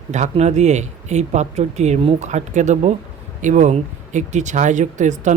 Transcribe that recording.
ঢাকনা দিয়ে এই পাত্রটির মুখ আটকে দেবো এবং একটি ছায়াযুক্ত স্থান।